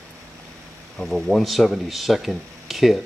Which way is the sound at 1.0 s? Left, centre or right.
Centre.